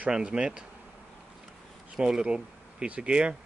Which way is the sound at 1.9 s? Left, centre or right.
Centre.